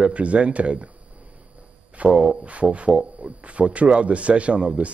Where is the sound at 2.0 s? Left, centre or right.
Right.